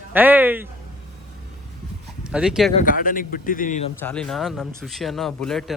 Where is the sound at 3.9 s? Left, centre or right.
Centre.